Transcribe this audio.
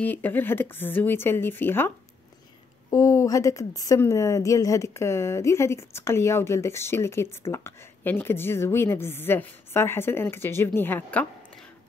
غير هذاك الزويته اللي فيها وهذاك الدسم ديال هذيك التقليه وديال داك الشيء اللي كيتطلق، يعني كتجي زوينة بزاف صراحة. أنا كتعجبني هكا.